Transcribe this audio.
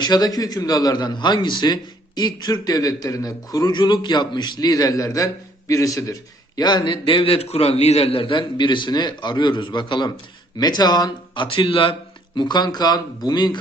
Aşağıdaki hükümdarlardan hangisi ilk Türk devletlerine kuruculuk yapmış liderlerden birisidir? Yani devlet kuran liderlerden birisini arıyoruz bakalım. Metehan, Atilla, Mukan Kağan, Bumin.